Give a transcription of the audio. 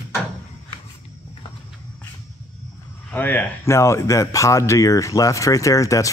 Oh yeah. Now that pod to your left right there, that's